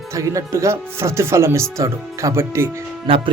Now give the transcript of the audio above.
తగినట్టుగా ప్రతిఫలం ఇస్తాడు. కాబట్టి నా